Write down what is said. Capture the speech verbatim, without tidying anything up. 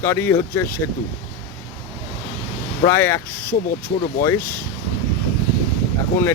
হচ্ছে সেতু, প্রায় একশো বছর বয়স এখন।